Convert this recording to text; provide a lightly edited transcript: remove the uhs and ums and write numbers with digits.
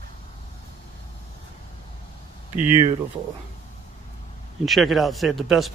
Beautiful. And check it out, save the best